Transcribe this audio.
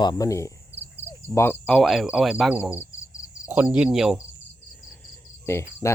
อมมันนี่ บ่เอาไว้บังหม่องคนยืนเยี่ยว นี่ด้าน